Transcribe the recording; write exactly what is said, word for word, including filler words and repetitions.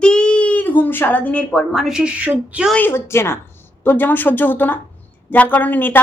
ঘুম সারাদিনের পর মানুষের সহ্যই হচ্ছে না। তোর যেমন সহ্য হতো না, যার কারণে নেতা।